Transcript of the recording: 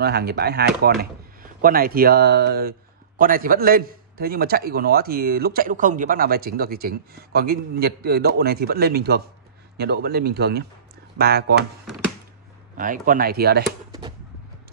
Hàng nhiệt bãi hai con này. Con này thì vẫn lên. Thế nhưng mà chạy của nó thì lúc chạy lúc không thì bác nào về chỉnh được thì chỉnh. Còn cái nhiệt độ này thì vẫn lên bình thường. Nhiệt độ vẫn lên bình thường nhé. Ba con. Đấy, con này thì ở đây.